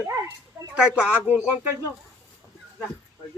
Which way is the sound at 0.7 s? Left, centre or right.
Centre.